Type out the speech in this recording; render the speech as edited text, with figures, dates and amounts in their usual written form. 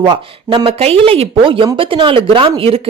ரூபா. நம்ம கையில இப்போ 84 கிராம் இருக்கு.